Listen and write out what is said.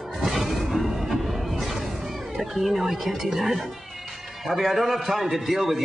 Ducky, you know I can't do that. Abby, I don't have time to deal with you.